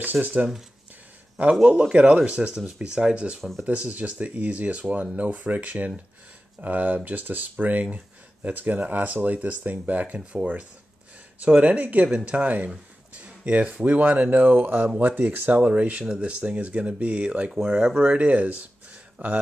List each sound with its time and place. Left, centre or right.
0.0 s speech: right